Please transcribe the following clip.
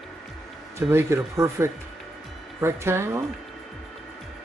to make it a perfect rectangle.